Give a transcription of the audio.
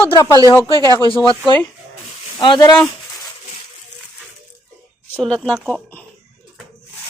Dra palihog ko kay ako isuwat ko eh. Oh, dara. Sulat na ko.